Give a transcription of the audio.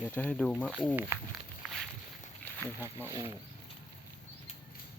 เดี๋ยวจะให้ดูมะอูบ นี่ครับมะอูบ